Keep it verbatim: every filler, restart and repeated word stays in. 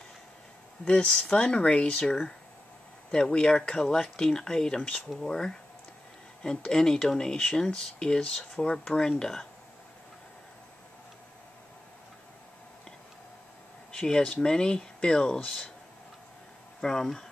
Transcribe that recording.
This fundraiser that we are collecting items for and any donations is for Brenda. She has many bills from